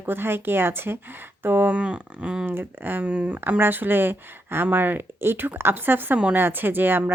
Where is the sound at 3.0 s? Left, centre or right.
Centre.